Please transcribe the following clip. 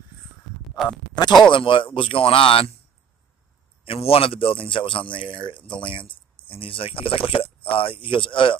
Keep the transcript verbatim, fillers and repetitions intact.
Um, and I told him what was going on in one of the buildings that was on the, the land. And he's like, he goes, I look at it. Uh, he goes, uh,